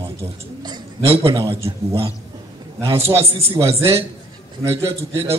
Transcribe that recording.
Watoto na uko na wajukuu wako, na haswa sisi wazee, unajua tukienda.